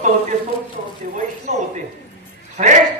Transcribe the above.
होते, संत होते, वैष्णव होते, श्रेष्ठ.